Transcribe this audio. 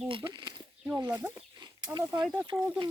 Buldum. Yolladım. Ama faydası oldu mu?